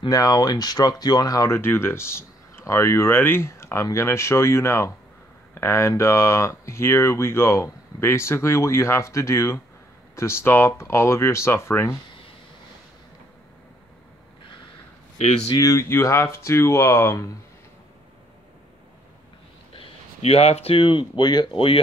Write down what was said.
now instruct you on how to do this. Are you ready? I'm gonna show you now. And here we go. Basically, what you have to do to stop all of your suffering is you have to what you